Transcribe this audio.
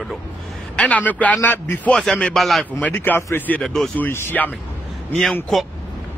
Dodo. Ɛna me koraa na before sɛ meba life madi ka afrɛ sie the door so nhyia me ne yɛnkɔ.